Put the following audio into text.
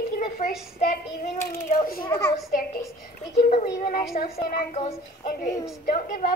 Taking the first step even when you don't see the whole staircase. We can believe in ourselves and our goals and dreams. Don't give up.